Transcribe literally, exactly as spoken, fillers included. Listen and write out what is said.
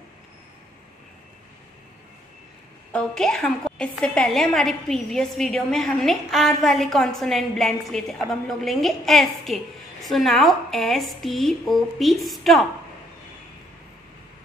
Okay, हमको इससे पहले हमारी प्रीवियस वीडियो में हमने आर वाले कॉन्सोनेंट ब्लैंक्स लिए थे, अब हम लोग लेंगे एस के। So now S T O P stop.